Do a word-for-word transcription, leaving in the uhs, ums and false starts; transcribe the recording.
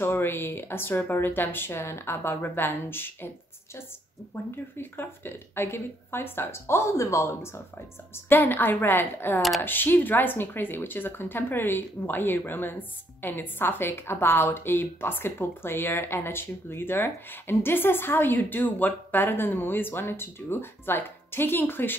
Story, a story about redemption, about revenge. It's just wonderfully crafted. I give it five stars. All the volumes are five stars. Then I read uh, She Drives Me Crazy, which is a contemporary Y A romance, and it's sapphic, about a basketball player and a cheerleader. And this is how you do what Better Than the Movies wanted to do. It's like taking cliche